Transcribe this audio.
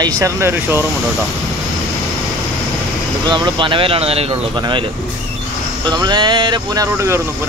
ഐഷറിന്റെ ഒരു ഷോറൂം ഉണ്ട് കേട്ടോ. ഇതിപ്പോൾ നമ്മൾ പനവേലാണ് നിലവിലുള്ളത്, പനവേൽ. ഇപ്പോൾ നമ്മൾ നേരെ പൂനെ റോഡ് കയറുന്നു. പൂനെ.